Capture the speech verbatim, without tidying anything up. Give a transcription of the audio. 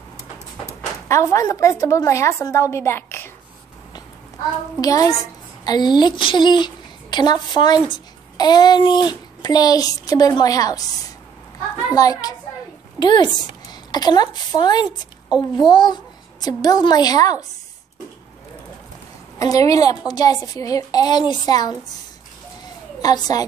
I'll find a place to build my house and I'll be back. Guys, I literally cannot find any place to build my house. Like, dudes, I cannot find a wall to build my house. And I really apologize if you hear any sounds outside.